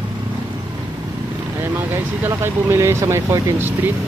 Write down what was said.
Ayan mga guys, dito lang kayo bumili sa may 14th Street.